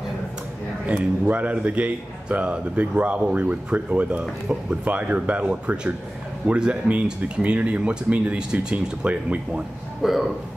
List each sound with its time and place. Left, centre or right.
0.8 s speech: right
10.0 s speech: centre